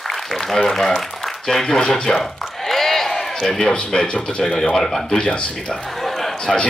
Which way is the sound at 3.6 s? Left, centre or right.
Left.